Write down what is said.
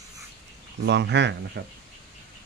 รอง 5 นะครับ